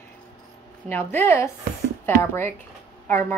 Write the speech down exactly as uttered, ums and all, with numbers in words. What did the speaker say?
Now this fabric, our